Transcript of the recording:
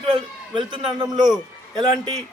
వెళ్తుందనడంలో ఎలాంటి